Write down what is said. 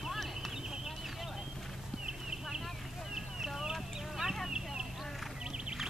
Want it. He's like, let me do it. Try not to get so up here. I have Kelly.